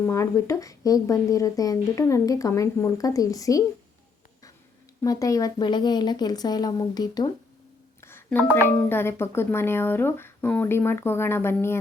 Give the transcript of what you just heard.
ಮಾಡಿಬಿಟ್ಟು ಹೇಗೆ ಬಂದಿರುತ್ತೆ ಅಂದ್ಬಿಟ್ಟು ನನಗೆ ಕಮೆಂಟ್ ಮೂಲಕ ತಿಳಿಸಿ. ಮತ್ತು ಇವತ್ತು ಬೆಳಗ್ಗೆ ಎಲ್ಲ ಕೆಲಸ ಎಲ್ಲ ಮುಗ್ದಿತ್ತು. ನನ್ನ ಫ್ರೆಂಡ್ ಅದೇ ಪಕ್ಕದ ಮನೆಯವರು ಡಿಮಾರ್ಟ್ಗೆ ಹೋಗೋಣ ಬನ್ನಿ.